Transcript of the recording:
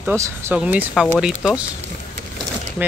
Son mis favoritos.